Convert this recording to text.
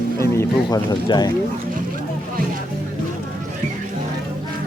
ไม่มีผู้คนสนใจ